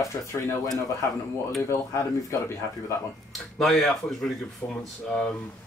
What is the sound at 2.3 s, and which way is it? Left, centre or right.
Speech, left.